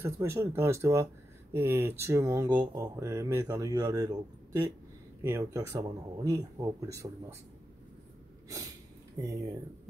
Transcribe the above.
説明書に関しては、注文後、メーカーの URL を送って、お客様の方にお送りしております。